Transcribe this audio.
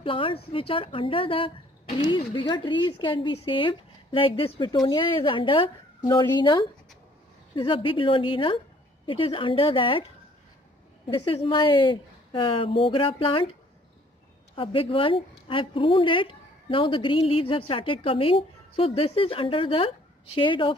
Plants which are under the trees, bigger trees can be saved. Like this petunia is under Nolina. This is a big Nolina. It is under that. This is my mogra plant, a big one. I have pruned it. Now the green leaves have started coming. So this is under the shade of